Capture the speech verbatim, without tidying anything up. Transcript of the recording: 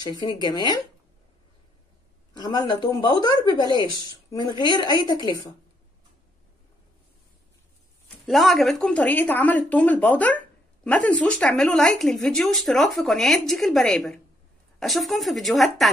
شايفين الجمال؟ عملنا توم powder ببلاش من غير اي تكلفة. لو عجبتكم طريقة عمل التوم ال powder ما تنسوش تعملوا like للفيديو واشتراك في قناة ديك البرابر. اشوفكم في فيديوهات تانية.